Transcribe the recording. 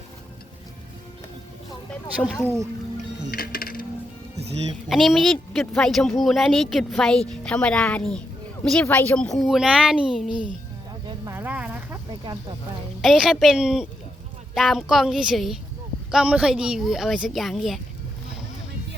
ชมพู อันนี้ไม่ได้จุดไฟชมพูนะ อันนี้จุดไฟธรรมดานี่ ไม่ใช่ไฟชมพูนะนี่นี่ เราเดินหมาล่านะครับรายการต่อไป อันนี้แค่เป็นตามกล้องเฉยๆกล้องไม่ค่อยดีหรืออะไรสักอย่างเนี่ย